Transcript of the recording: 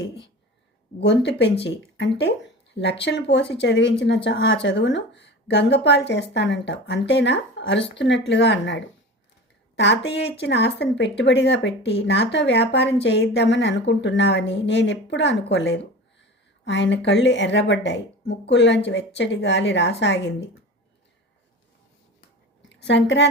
గొంతు పెంచి, అంటే లక్షలు పోసి చదివించిన ఆ చదువును గంగపాలు చేస్తానంటావు అంతేనా? అరుస్తున్నట్లుగా అన్నాడు. తాతయ్య ఇచ్చిన ఆస్తిని పెట్టుబడిగా పెట్టి నాతో వ్యాపారం చేయిద్దామని అనుకుంటున్నావని నేనెప్పుడూ అనుకోలేదు. ఆయన కళ్ళు ఎర్రబడ్డాయి. ముక్కుల్లోంచి వెచ్చటి గాలి రాసాగింది. సంక్రాంతి.